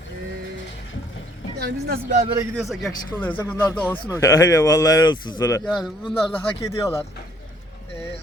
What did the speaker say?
Yani biz nasıl berbere gidiyorsak, yakışıklı oluyorsak bunlar da olsun hocam. Aynen vallahi helal olsun sana. Yani bunlar da hak ediyorlar.